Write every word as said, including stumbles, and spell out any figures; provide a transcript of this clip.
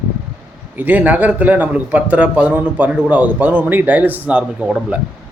இதே நகரத்தில் நம்மளுக்கு பத்தரை, பதினொன்று, பன்னெண்டு கூட ஆகுது. பதினொரு மணிக்கு டயாலிசிஸ் ஆரம்பிக்கும் உடம்புல.